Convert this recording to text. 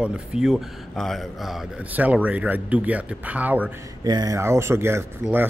On the fuel accelerator, I do get the power, and I also get less.